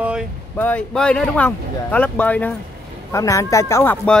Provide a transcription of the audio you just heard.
Bơi, bơi nữa đúng không? Dạ. Có lớp bơi nữa. Hôm nào anh cha cháu học bơi.